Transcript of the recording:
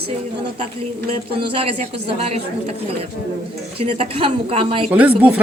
І воно так липло. Ну зараз якось завариш, воно так не липло. Чи не така мука має? Колись був.